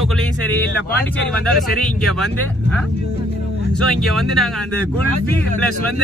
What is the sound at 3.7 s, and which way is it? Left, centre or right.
Speech, centre.